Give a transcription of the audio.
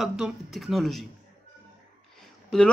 تقدم التكنولوجي. ودلوقتي.